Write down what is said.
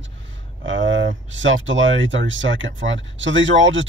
Self-delay, 30-second front. So these are all just